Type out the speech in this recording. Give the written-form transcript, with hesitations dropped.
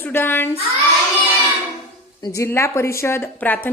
Students, जिल्हा परिषद प्राथमिक.